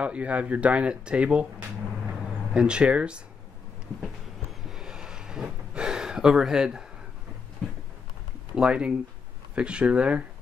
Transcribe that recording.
Out you have your dinette table and chairs. Overhead lighting fixture there.